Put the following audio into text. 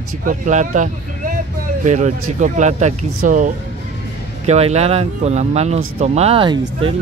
Chico Plata, pero el Chico Plata quiso que bailaran con las manos tomadas y usted.